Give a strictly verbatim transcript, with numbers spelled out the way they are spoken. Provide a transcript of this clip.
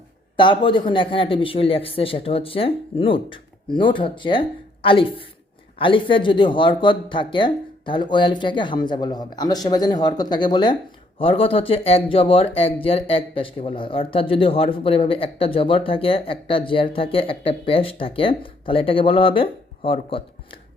তারপর দেখুন এখানে একটা বিষয় লেখছে, সেটা হচ্ছে নোট। নোট হচ্ছে আলিফ। আলিফের যদি হরকত থাকে তাহলে ওই আলিফটাকে হামজা বলা হবে। আমরা সবাই জানি হরকত কাকে বলে। হরকত হচ্ছে এক জবর, এক জের, এক পেশকে বলা হয়। অর্থাৎ যদি হরফ উপরে এভাবে একটা জবর থাকে, একটা জের থাকে, একটা পেশ থাকে, তাহলে এটাকে বলা হবে হরকত।